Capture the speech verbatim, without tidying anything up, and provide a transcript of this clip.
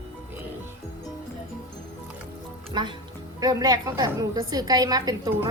มา เริ่มแรกเขาก็หนูก็ซื้อไก่มาเป็นตัว